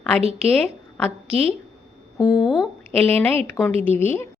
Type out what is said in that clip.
ಅಡಿಕೆ, ಅಕ್ಕಿ, ಹೂವು, ಎಲೆನ ಇಟ್ಕೊಂಡಿದ್ದೀವಿ.